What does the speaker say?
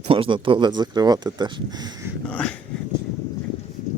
Можна туалет закривати теж.